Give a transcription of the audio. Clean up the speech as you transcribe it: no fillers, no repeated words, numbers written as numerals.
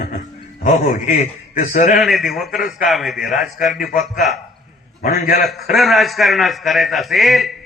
हो हो, हे ते सरळ नाही, ते वक्रच काम आहे ते. राजकारणी पक्का. म्हणून ज्याला खरं राजकारण आज करायचं असेल.